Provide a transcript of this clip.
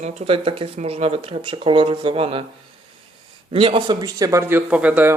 No tutaj takie jest może nawet trochę przekoloryzowane. Mnie osobiście bardziej odpowiadają.